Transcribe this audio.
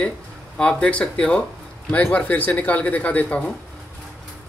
आप देख सकते हो, मैं एक बार फिर से निकाल के दिखा देता हूँ।